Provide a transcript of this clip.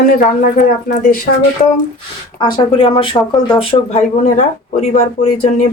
রান্নাঘরে আপনাদের স্বাগতম। আশা করি আমার সকল দর্শক ভাই বোনেরা পরিবার পরিজন নিয়ে।